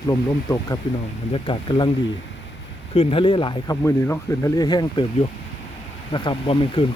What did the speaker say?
ลมตกครับพี่น้องบรรยากาศกำลังดี คลื่นทะเลหลายครับมื้อนี้เนาะคลื่นทะเลแห้งเติบอยู่ นะครับบ่แม่นคลื่น